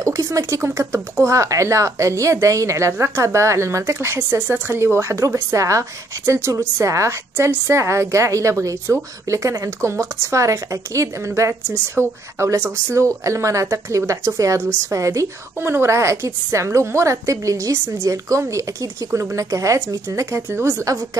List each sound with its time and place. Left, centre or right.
0.0 s a woman's voice: right
20.8 s a woman's voice: right